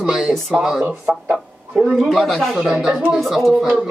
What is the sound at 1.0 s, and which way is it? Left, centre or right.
Speech, centre.